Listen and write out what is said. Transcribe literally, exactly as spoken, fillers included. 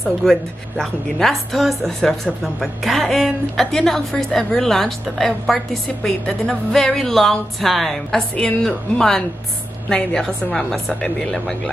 So good. Wala akong ginastos, ang sarap-sarap ng pagkain. At yan na ang first ever lunch that I have participated in a very long time. As in, months na hindi ako sumama sa kanila mag.